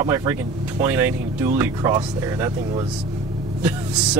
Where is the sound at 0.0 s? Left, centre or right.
Centre.